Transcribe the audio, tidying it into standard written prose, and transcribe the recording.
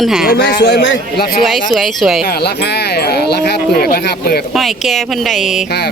สวยไหมสวยไหม สวยสวยสวย ราคาเปิดราคาเปิด ห้อยแก่เพิ่นได้ ครับ